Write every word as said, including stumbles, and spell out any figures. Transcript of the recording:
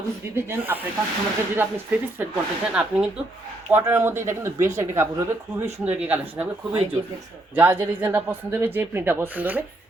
কিছু দিতে চান, আপনার কাস্টমারকে যদি আপনি স্যাটিসফাইড করতে চান, আপনি কিন্তু কটনের মধ্যে এটা কিন্তু বেশ একটা কাপড় হবে, খুবই সুন্দর একটি কালেকশন হবে, খুবই জোর। যা যে ডিজাইনটা পছন্দ হবে, যে প্রিন্টটা পছন্দ হবে।